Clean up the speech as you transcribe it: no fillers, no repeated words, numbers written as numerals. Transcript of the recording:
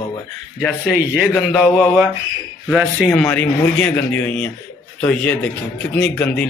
हुआ है। जैसे ये गंदा हुआ हुआ है वैसे ही हमारी मुर्गियां गंदी हुई हैं। तो ये देखें कितनी गंदी।